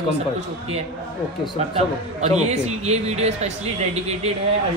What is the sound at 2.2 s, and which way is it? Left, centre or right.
Speech, right.